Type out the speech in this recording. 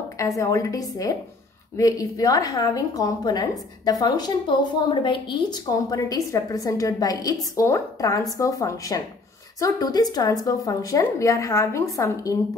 As I already said, if we are having components, the function performed by each component is represented by its own transfer function. So to this transfer function, we are having some input.